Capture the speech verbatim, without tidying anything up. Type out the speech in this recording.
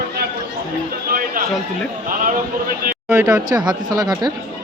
জল তুলে। তো এটা হচ্ছে হাতিশালা ঘাটের।